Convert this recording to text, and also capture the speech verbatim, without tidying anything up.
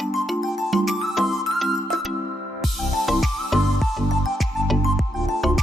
(no speech)